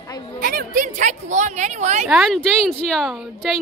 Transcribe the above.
And it didn't take long anyway. And Dean's here. Dean.